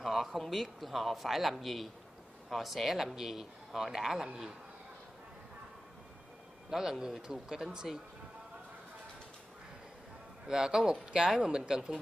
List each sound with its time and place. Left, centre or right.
0.0 s speech: centre
6.7 s speech: centre
10.5 s speech: centre